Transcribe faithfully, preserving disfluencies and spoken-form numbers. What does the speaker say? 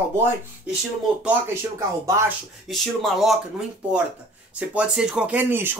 Cowboy, estilo motoca, estilo carro baixo, estilo maloca, não importa. Você pode ser de qualquer nicho.